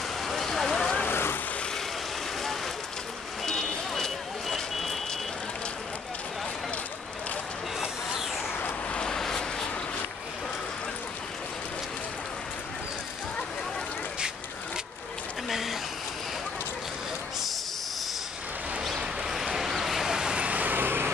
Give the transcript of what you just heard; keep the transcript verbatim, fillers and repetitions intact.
Amen.